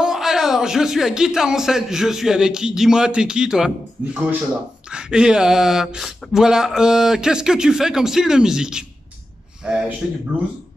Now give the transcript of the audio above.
Alors, je suis à Guitare en scène. Je suis avec qui? Dis-moi, t'es qui, toi? Nico Chona. Et voilà, qu'est-ce que tu fais comme style de musique? Je fais du blues.